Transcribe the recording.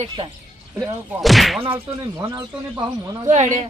મોન આવતો નહીં, મોન આવતો નહીં, પાહુ મોન આવતો તો હેડે.